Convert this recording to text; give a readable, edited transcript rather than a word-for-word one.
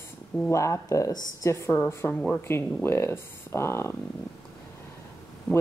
lapis differ from working with